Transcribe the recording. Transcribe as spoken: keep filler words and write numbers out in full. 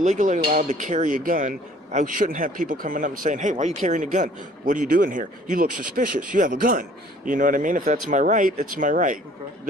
Legally allowed to carry a gun. I shouldn't have people coming up and saying, hey, why are you carrying a gun? What are you doing here? You look suspicious. You have a gun. You know what I mean? If that's my right, it's my right. Okay.